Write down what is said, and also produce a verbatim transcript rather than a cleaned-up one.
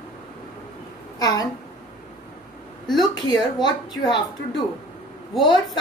And look here what you have to do. Word.